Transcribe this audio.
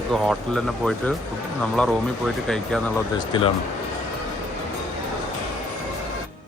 ഹോട്ടലിൽ തന്നെ പോയിട്ട് നമ്മളെ റൂമിൽ പോയിട്ട് കഴിക്കുക എന്നുള്ള ഉദ്ദേശത്തിലാണ്.